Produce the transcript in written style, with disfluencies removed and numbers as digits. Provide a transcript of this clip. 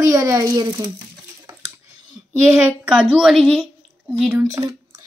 ये देखें, ये है काजू वाली, ये कौन सी है?